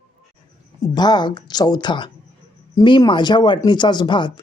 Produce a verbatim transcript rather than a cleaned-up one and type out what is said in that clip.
भाग चौथा. मी माझ्या वाटणीचाच भात.